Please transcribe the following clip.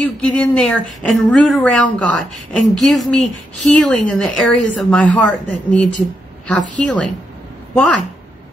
You get in there and root around, God, and give me healing in the areas of my heart that need to have healing? Why?